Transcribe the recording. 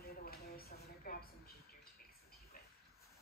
Under the weather, so I'm gonna grab some ginger to make some tea with.